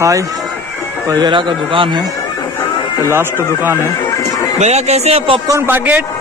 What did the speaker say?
मिठाई वगैरह का दुकान है, तो लास्ट दुकान है। भैया कैसे है पॉपकॉर्न पैकेट?